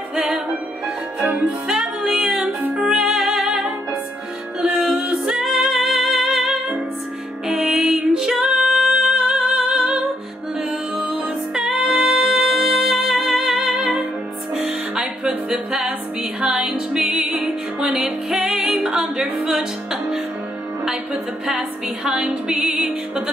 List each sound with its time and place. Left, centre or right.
0.1 s music: centre
14.7 s music: right
15.5 s music: centre